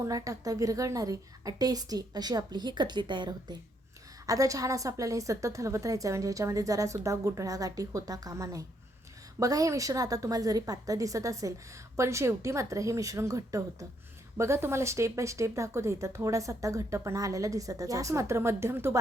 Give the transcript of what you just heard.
तोंडात टाकता विरघळणारी टेस्टी अशी आपली ही कतली तयार होते. आता छान असं आपल्याला हे सतत हलवत राहायचं आहे, म्हणजे ह्याच्यामध्ये जरासुद्धा गुठळा गाठी होता कामा नाही. बघा, हे मिश्रण आता तुम्हाला जरी पातळ दिसत असेल पण शेवटी मात्र हे मिश्रण घट्ट होतं. बघा, तुम्हाला step by step दाखवते, तर थोडासा आता घट्टपणा आलेला दिसतच. गॅस मात्र मध्यम तो.